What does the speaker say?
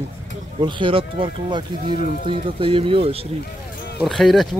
والخيرات تبارك الله كيديروا المطيطه هي 120. والخيرات.